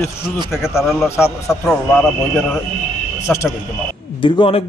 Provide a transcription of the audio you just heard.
সুযোগ থাকে, তারা ছাত্র আঁরা বইবার চেষ্টা গরি। দীর্ঘ অনেক।